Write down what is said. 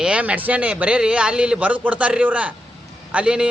ಏ ಮೆಡ್ಸನ್ ಬರೇ ರೀ, ಅಲ್ಲಿ ಇಲ್ಲಿ ಬರೆದು ಕೊಡ್ತಾರ್ರಿ ಇವ್ರ. ಅಲ್ಲಿ.